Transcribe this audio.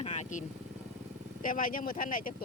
หากิน แต่ว่ายังบ่ทันได้จักโต